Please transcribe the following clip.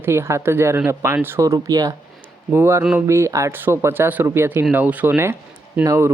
7500 રૂપિયા. ગુવારનું બી 850 રૂપિયાથી 909.